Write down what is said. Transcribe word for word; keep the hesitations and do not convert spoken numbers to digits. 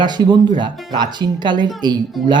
রাশি বন্ধুরা, প্রাচীনকালের এই উলা।